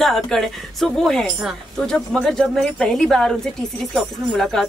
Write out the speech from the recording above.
अकड़ है, सो वो है। तो मगर जब मैंने पहली बार उनसे टी सीरीज के ऑफिस में मुलाकात।